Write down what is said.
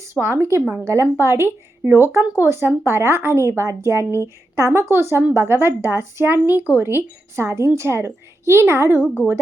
స్వామికి మంగళం పాడి లోకం కోసం పరా అనే వాద్యాన్ని, తమ కోసం భగవద్దాస్యాన్ని కోరి సాధించారు. ఈనాడు.